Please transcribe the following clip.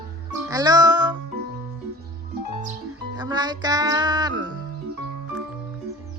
ฮัลโหล ทำอะไรกัน?